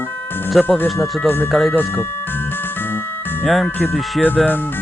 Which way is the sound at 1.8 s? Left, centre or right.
Left.